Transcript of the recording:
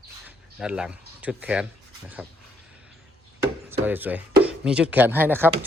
ด้านหลังชุดแขนนะครับ สวยๆมีชุดแขนให้นะครับ